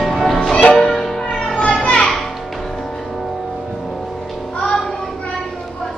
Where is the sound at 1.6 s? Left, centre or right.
Left.